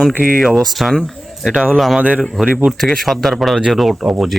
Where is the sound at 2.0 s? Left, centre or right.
Right.